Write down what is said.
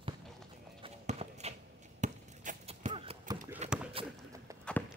Everything I own today.